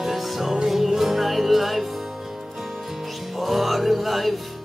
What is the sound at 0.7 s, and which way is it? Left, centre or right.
Music, centre.